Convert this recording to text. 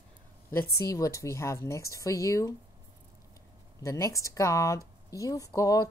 Let's see what we have next for you. The next card, you've got